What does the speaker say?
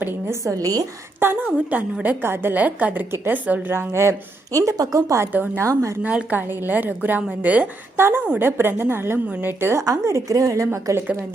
அப்படின்னு சொல்லி தனாவும் தன்னோட காதலை கதிர்கிட்ட சொல்கிறாங்க. இந்த பக்கம் பார்த்தோன்னா மறுநாள் காலையில் ரகுராம் வந்து தனாவோட பிறந்த நாளை முன்னிட்டு அங்கே இருக்கிற ஏழை மக்களுக்கு வந்து